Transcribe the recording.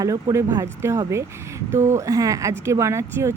ভালো করে ভাজতে হবে। তো হ্যাঁ, আজকে বানাচ্ছি।